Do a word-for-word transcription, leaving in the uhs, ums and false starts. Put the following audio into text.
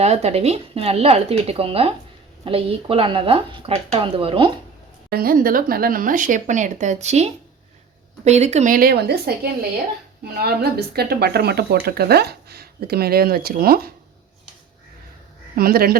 ஏதாவது தடவி நல்லா அழுத்தி விட்டுக்கோங்க. நல்லா ஈக்குவலாக தான் கரெக்டாக வந்து வரும். பாருங்க, இந்த அளவுக்கு நல்லா நம்ம ஷேப் பண்ணி எடுத்தாச்சு. இப்போ இதுக்கு மேலே வந்து செகண்ட் லேயர் நார்மலாக பிஸ்கட்டு பட்டர் மட்டும் போட்டிருக்கிறத இதுக்கு மேலே வந்து வச்சுருவோம். நம்ம வந்து ரெண்டு.